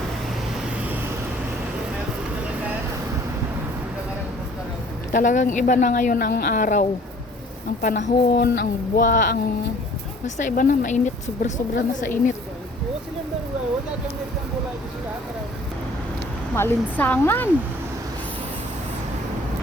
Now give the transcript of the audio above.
Talagang iba na ngayon ang araw. Ang panahon, ang buwa, ang... Basta iba na, mainit. Sobra-sobra na sa init. Malinsangan.